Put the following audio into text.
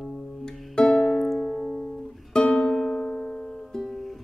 (no speech)